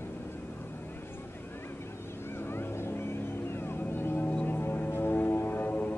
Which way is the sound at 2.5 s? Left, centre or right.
Left.